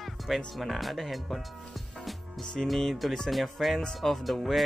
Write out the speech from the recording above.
Fans mana ada handphone. Di sini tulisannya Fans of the